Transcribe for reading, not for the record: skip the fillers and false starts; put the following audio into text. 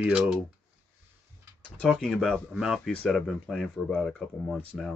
Video talking about a mouthpiece that I've been playing for about a couple months now.